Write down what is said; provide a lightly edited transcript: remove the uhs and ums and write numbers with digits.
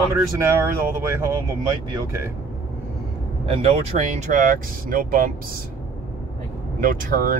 Kilometers an hour all the way home, we might be okay. And no train tracks, no bumps, no turn.